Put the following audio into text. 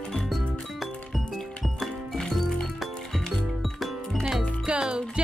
Let's go,